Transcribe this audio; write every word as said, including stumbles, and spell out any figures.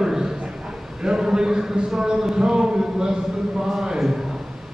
Everybody's gonna start on the cone in less than five.